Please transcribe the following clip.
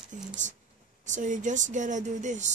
Things. So you just gotta do this.